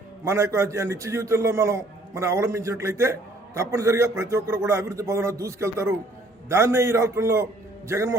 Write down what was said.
మన యొక్క నిత్య జీవితంలో మనం అవలంబించినట్లయితే తప్పనిసరిగా ప్రతి ఒక్కరు కూడా అభివృద్ధి పదంలో దూసుకెళ్తారు. దాన్నే ఈ రాష్ట్రంలో జగన్మోహన్.